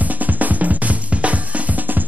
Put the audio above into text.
(no speech)